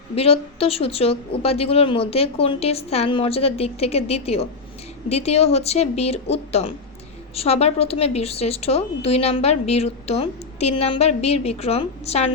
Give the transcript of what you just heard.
বীরত্বসূচক উপাধিগুলোর মধ্যে কোনটির স্থান মর্যাদার দিক থেকে দ্বিতীয়? দ্বিতীয় হচ্ছে বীর উত্তম। সবার প্রথমে বীরশ্রেষ্ঠ, 2 নাম্বার বীর উত্তম, 3 নাম্বার বীর বিক্রম, 4।